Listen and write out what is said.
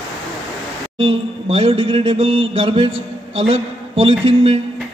Biodegradable garbage अलग polythene में।